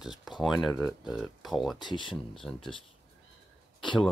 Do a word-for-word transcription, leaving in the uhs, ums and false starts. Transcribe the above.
Just point it at the politicians and just kill